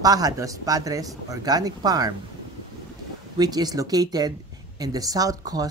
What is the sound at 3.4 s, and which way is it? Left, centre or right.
Speech, centre.